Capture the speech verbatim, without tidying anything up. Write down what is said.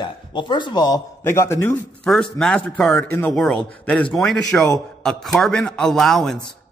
Well, first of all, they got the new first MasterCard in the world that is going to show a carbon allowance.